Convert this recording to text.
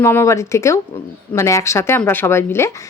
মামা বাড়ির থেকেও মানে একসাথে আমরা সবাই মিলে।